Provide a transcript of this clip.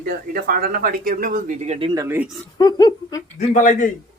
এটা ফাটা না ফাটি কেমনে বুঝবি? ঠিক আছে, ডিমটা লইস। ডিম ফালাই দেই।